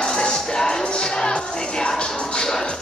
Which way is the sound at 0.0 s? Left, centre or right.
Left.